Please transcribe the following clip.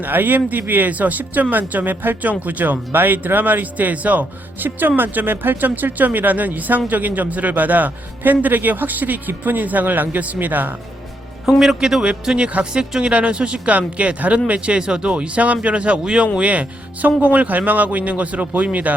IMDb에서 10점 만점에 8.9점, 마이드라마리스트에서 10점 만점에 8.7점이라는 이상적인 점수를 받아 팬들에게 확실히 깊은 인상을 남겼습니다. 흥미롭게도 웹툰이 각색 중이라는 소식과 함께 다른 매체에서도 이상한 변호사 우영우의 성공을 갈망하고 있는 것으로 보입니다.